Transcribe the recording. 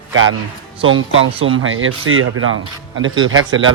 การส่งกล่องสุ่มให้ FC ครับพี่น้อง อันนี้คือแพ็คเสร็จแล้ว